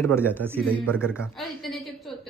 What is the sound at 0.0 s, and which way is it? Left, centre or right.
Speech, centre.